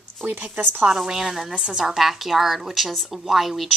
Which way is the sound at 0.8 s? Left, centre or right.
Centre.